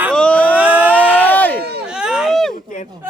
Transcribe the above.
โอ้ย